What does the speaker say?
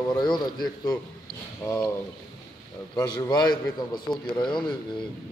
Района, те, кто проживает в этом поселке и районе.